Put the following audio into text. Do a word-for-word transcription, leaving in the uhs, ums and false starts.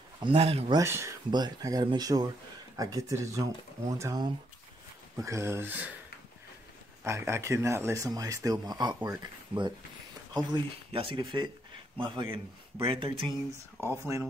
I'm not in a rush, but I gotta make sure I get to this jump on time because I, I cannot let somebody steal my artwork. But hopefully y'all see the fit. Motherfucking Bred thirteens, all flannel.